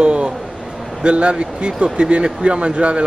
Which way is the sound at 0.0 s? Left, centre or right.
Right.